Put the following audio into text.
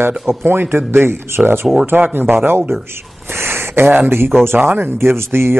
Appointed thee. So that's what we're talking about, elders. And he goes on and gives the